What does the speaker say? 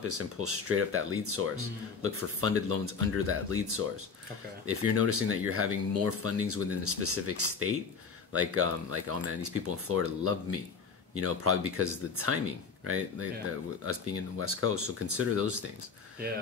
And pull straight up that lead source. Look for funded loans under that lead source. Okay. If you're noticing that you're having more fundings within a specific state, like oh man, these people in Florida love me, you know, probably because of the timing, right? Like us being in the West Coast. So consider those things. Yeah.